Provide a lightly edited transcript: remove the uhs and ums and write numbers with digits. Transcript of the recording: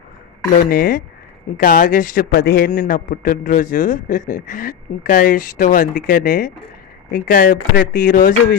లోనే. ఇంకా ఆగస్టు 15 నా పుట్టినరోజు, ఇంకా ఇష్టం అందుకనే. ఇంకా ప్రతిరోజు.